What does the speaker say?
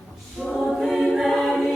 Що ти не